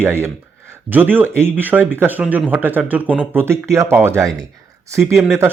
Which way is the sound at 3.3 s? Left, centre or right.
Right.